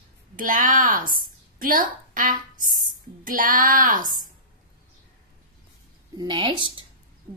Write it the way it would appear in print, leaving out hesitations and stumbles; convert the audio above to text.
Glass. Gl-a-s, glass. Next.